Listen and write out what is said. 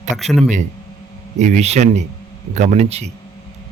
తక్షణమే ఈ విషయాన్ని గమనించి.